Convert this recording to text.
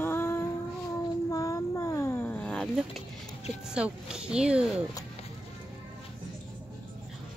Oh, mama. Look, it's so cute.